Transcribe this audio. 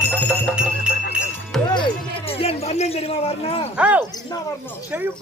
என் வர்ணம் தெரியுமா? வர்ணம் என்ன வர்ணம்?